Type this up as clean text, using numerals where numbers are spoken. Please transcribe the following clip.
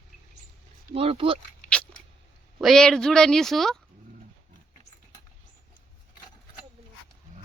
మూడు ఏడు చూడ నీసు.